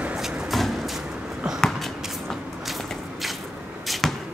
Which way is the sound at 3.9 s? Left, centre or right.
Centre.